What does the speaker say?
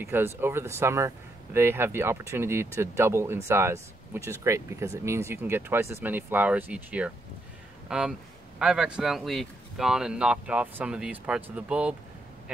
Because over the summer they have the opportunity to double in size, which is great because it means you can get twice as many flowers each year. I've accidentally gone and knocked off some of these parts of the bulb.